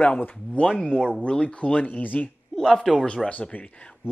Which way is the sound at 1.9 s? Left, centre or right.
Left.